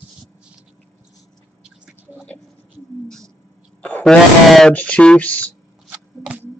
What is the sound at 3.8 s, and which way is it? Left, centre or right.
Fart, left.